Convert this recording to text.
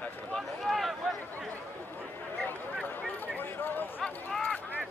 Patch in the black.